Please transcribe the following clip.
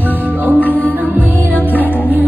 오늘은 이렇게 그냥.